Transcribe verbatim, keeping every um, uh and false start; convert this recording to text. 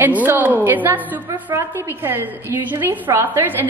And so it's not super frothy because usually frothers, and